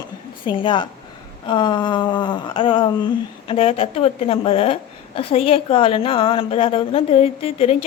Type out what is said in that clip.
சரிங்களா? அந்த தத்துவத்தை நம்ம செய்ய காலன்னா நம்ம அதை தெரிஞ்ச.